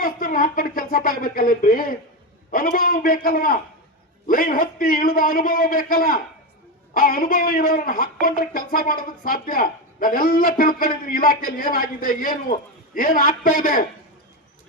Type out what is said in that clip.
ಅನುಭವಸ್ಥರನ್ನ ಹಾಕೊಂಡು ಕೆಲಸ ತಗಬೇಕಲ್ಲೇನ್ರಿ? ಅನುಭವ ಬೇಕಲ್ವಾ? ಲೈನ್ ಹತ್ತಿ ಇಳಿದ ಅನುಭವ ಬೇಕಲ್ಲ. ಆ ಅನುಭವ ಇರೋರನ್ನ ಹಾಕೊಂಡ್ರೆ ಕೆಲಸ ಮಾಡೋದಕ್ಕೆ ಸಾಧ್ಯ. ನಾನೆಲ್ಲ ತಿಳ್ಕೊಂಡಿದ್ದೀನಿ ಇಲಾಖೆಯಲ್ಲಿ ಏನಾಗಿದೆ, ಏನ್ ಆಗ್ತಾ ಇದೆ.